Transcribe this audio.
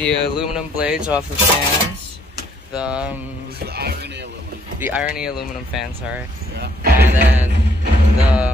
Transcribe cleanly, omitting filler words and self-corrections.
The aluminum blades off the fans. This is IronE aluminum. The IronE aluminum fan, sorry. Yeah. And then the